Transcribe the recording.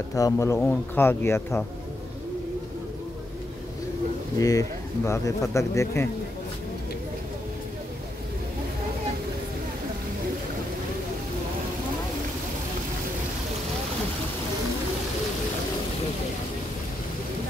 था, मलऊन खा गया था। ये बाग़ फ़दक देखें।